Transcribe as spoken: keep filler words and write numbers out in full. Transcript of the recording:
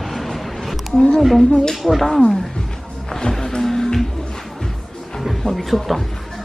너무 너무 예쁘다. 짜자잔. 아, 미쳤다.